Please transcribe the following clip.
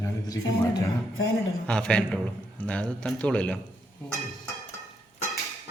ഞാനിതിലേക്ക് മാറ്റാണ്. ഫാൻ ഇടണം. ആ, ഫാൻ ഇട്ടോളൂ. എന്നാൽ അത് തണുത്തോളുമല്ലോ.